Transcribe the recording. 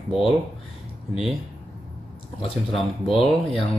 Ball. Ini kalsium ceramic ball yang